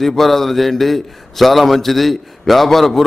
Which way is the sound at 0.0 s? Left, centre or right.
Centre.